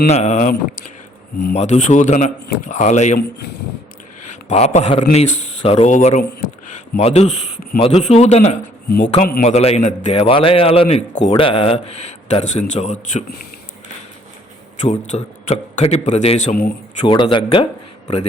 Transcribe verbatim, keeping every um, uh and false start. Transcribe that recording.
మధుసూదన ఆలయం, పాపహర్ని సరోవరం, మధు మధుసూదన ముఖం మొదలైన దేవాలయాలని కూడా దర్శించవచ్చు. చూ చక్కటి ప్రదేశము, చూడదగ్గ ప్రదేశం.